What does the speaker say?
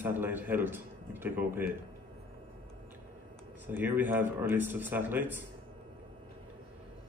Satellite Health and click OK. So here we have our list of satellites.